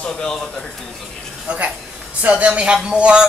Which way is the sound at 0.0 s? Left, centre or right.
Centre.